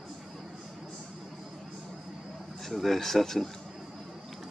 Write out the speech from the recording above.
So there's Saturn.